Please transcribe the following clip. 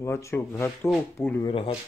Лачок готов, пульвер готов.